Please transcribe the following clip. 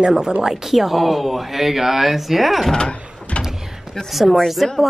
Them a little IKEA haul. Oh, hey guys, yeah. Some more Ziploc.